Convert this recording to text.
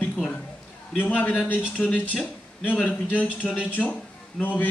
Bikola buli omu abeera n'ekitone kye, naye bali kugyayo ekitone kyo n'obeera.